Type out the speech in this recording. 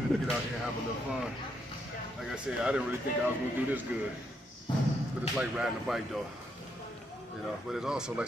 Get out here and have a little fun. Like I said, I didn't really think I was gonna do this good. But it's like riding a bike though. You know, but it's also like